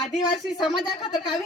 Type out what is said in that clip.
आदिवासी समाजा खातर कावी।